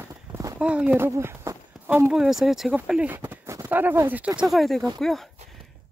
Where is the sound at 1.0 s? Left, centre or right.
Right.